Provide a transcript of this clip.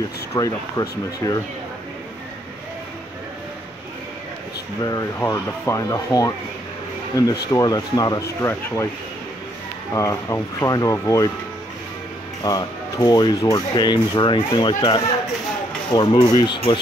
It's straight up Christmas here. It's very hard to find a haunt in this store that's not a stretch. Like, I'm trying to avoid toys or games or anything like that, or movies. Let's